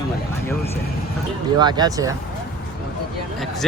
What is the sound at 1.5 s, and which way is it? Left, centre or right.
Speech, centre.